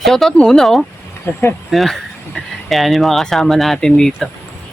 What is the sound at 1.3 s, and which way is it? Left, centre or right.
Speech, left.